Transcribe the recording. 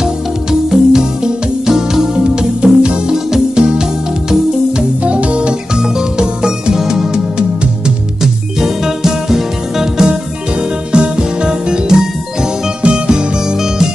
(no speech)